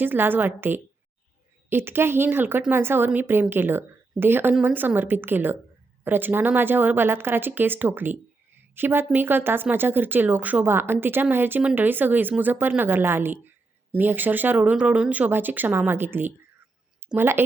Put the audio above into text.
लाज वाटते. इतक्या हीन हलकट माणसावर मी प्रेम केलं. देह अन मन समर्पित केलं. रचनानं माझ्यावर बलात्काराची केस ठोकली. ही बातमी कळताच माझ्या घरचे लोक, शोभा अन तिच्या माहेरची मंडळी सगळीच मुझफ्फरनगरला आली. मी अक्षरशः रडून रडून शोभाची क्षमा मागितली. मला.